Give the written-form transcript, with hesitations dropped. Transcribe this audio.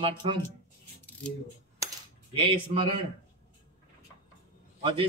समर्थन, ये स्मरण और।